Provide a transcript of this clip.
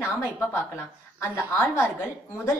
நாம இப்ப பார்க்கலாம். அந்த ஆழ்வார்கள் முதல்